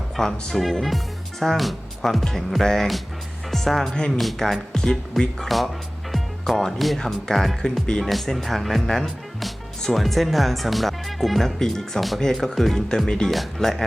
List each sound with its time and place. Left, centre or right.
0.2 s speech: centre
5.5 s music: centre
6.6 s speech: centre
13.1 s speech: centre
13.3 s speech: centre